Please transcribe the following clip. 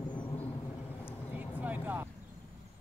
Die zwei da.